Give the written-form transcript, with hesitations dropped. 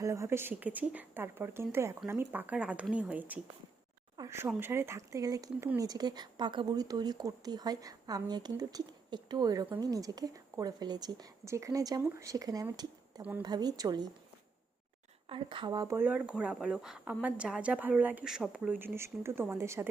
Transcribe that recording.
ভালোভাবে শিখেছি, তারপর কিন্তু এখন আমি পাকা রাঁধুনি হয়েছি। আর সংসারে থাকতে গেলে কিন্তু নিজেকে পাকা বুড়ি তৈরি করতেই হয়। আমিও কিন্তু ঠিক একটু ওই রকমই নিজেকে করে ফেলেছি, যেখানে যেমন সেখানে আমি ঠিক তেমনভাবেই চলি। আর খাওয়া বলো আর ঘোরা বলো, আমার যা যা ভালো লাগে সবগুলোই জিনিস কিন্তু তোমাদের সাথে।